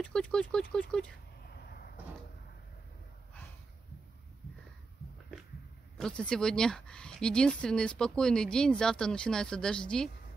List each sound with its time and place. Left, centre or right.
0.0 s speech: centre
1.4 s a sound: left
5.9 s speech: centre